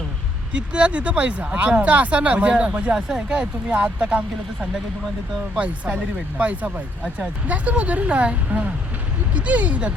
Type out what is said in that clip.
तिथल्या तिथं पैसा. आमचा असा नाही महिना. म्हणजे असं आहे काय, तुम्ही आता काम केलं तर संध्याकाळी तुम्हाला तिथं पैसा सॅलरी भेटणार? पैसा पाहिजे. अच्छा. जास्त मजुरी नाही. किती?